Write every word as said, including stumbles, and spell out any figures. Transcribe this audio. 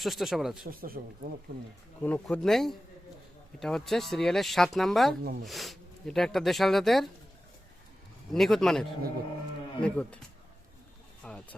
সুস্থ সবল আছে? সুস্থ সবল, কোনো খুন নেই। কোনো খুদ নেই। এটা হচ্ছে সিরিয়ালের সাত নাম্বার। নম্বর। এটা একটা দেশাল জাতের, নিখুঁত মানের। নিখুঁত। নিখুঁত। আচ্ছা।